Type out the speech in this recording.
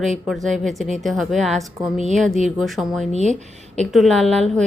এই পর্যায়ে ভেজে নিতে হবে। আঁচ কমিয়ে দীর্ঘ সময় নিয়ে একটু লাল লাল হয়ে।